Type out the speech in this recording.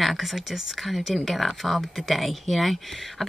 Because I just kind of didn't get that far with the day, you know. I've